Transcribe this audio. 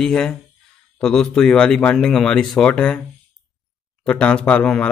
है। तो दोस्तों ये वाली वाइंडिंग हमारी शॉर्ट है, तो ट्रांसफार्मर हमारा।